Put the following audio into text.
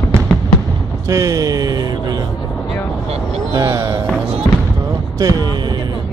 Ty, Jo. Ne, to, ty.